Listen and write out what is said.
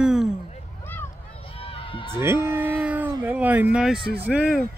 Damn, that light nice as hell.